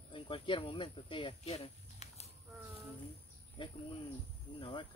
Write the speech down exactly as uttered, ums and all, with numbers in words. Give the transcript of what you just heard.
En cualquier momento que ellas quieran. Ah. Uh-huh. Es como un, una vaca.